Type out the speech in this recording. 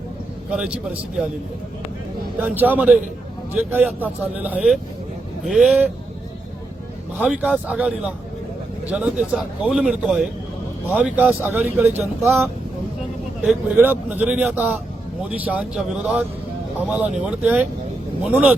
करायची परिस्थिती आलेली आहे. त्यांच्यामध्ये जे काही आता चाललेलं आहे, हे महाविकास आघाडीला जनतेचा कौल मिळतो आहे. महाविकास आघाडीकडे जनता एक वेगळ्या नजरेने आता मोदी शहांच्या विरोधात आम्हाला निवडते आहे. म्हणूनच.